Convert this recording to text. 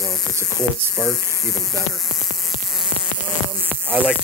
So if it's a cold spark, even better. I like